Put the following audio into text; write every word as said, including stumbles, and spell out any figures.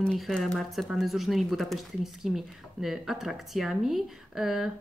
Nich marcepany z różnymi budapesztyńskimi atrakcjami.